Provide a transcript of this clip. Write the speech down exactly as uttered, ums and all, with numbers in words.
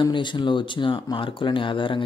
ఎగ్జామినేషన్లో వచ్చిన మార్కులని ఆధారంగా.